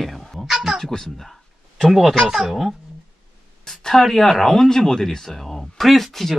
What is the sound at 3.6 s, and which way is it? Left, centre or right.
Speech, centre.